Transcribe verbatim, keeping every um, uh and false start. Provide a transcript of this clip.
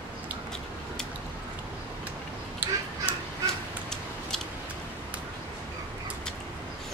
(no speech)